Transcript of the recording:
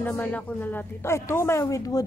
Naman ako na lahat dito. Ito, may redwood.